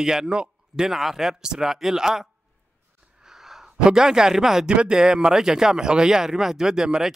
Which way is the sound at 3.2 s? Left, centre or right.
Centre.